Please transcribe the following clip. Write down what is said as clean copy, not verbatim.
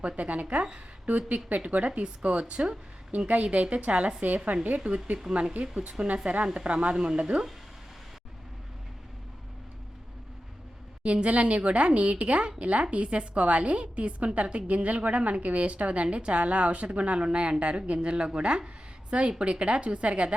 లేకపోతే కనుక tooth pick పెట్టి కూడా తీసుకోవచ్చు. ఇంకా ఇదైతే చాలా సేఫ్ అండి. టూత్ పిక్ మనకి కుచ్చుకున్నా సరే అంత ప్రమాదం ఉండదు. గింజలన్నీ కూడా నీట్గా ఇలా తీసేసుకోవాలి. తీసుకున్న తర్వాత గింజలు కూడా మనకి వేస్ట్ అవ్వదండి, చాలా ఔషధ గుణాలు ఉన్నాయంటారు గింజల్లో కూడా. సో ఇప్పుడు ఇక్కడ చూసారు కదా,